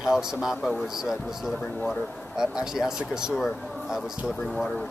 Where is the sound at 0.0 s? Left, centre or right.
Centre.